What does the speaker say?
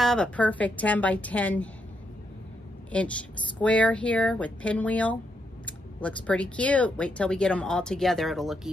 Have a perfect 10 by 10 inch square here with pinwheel. Looks pretty cute. Wait till we get them all together. It'll look